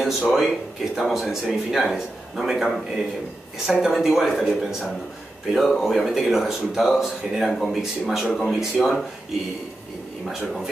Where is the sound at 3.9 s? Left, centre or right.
Centre.